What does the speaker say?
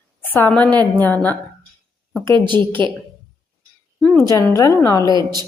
ಸಾಮಾನ್ಯ ಜ್ಞಾನ. Okay, GK, general knowledge.